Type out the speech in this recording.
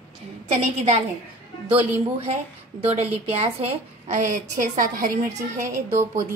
चने की दाल है, 2 नींबू है, 2 डली प्याज है, 6-7 हरी मिर्ची है, 2 पुदीना।